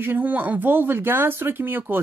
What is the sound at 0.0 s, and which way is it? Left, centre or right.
Speech, right.